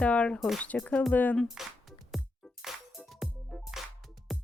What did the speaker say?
Hoşça kalın.